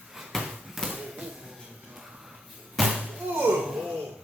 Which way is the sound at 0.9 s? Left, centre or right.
Right.